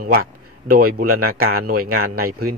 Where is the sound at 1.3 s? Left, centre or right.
Right.